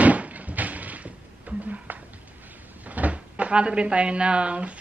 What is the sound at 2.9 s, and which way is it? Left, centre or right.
Speech, right.